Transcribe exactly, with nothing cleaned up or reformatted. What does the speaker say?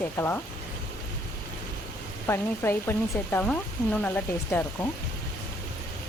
சேர்க்கலாம். பண்ணி ஃப்ரை பண்ணி சேர்த்தாலும் இன்னும் நல்லா டேஸ்ட்டாக இருக்கும்.